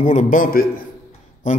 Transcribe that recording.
I'm going to bump it.